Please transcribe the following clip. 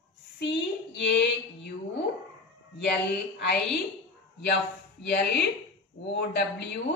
C A U L I F L O W.